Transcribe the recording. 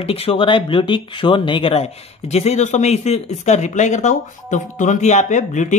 टिक show कर रहा है, blue tick show नहीं कर रहा है। जैसे ही दोस्तों मैं इसका रिप्लाई करता हूँ तो तुरंत ही यहाँ पे ब्लू टिक।